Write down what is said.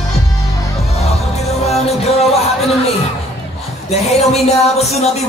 I'm looking around and girl, what happened to me? They hate on me now, but soon I'll be.